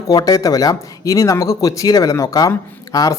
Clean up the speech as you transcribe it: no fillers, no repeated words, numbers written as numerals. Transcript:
കോട്ടയത്തെ വില. ഇനി നമുക്ക് കൊച്ചിയിലെ വില നോക്കാം.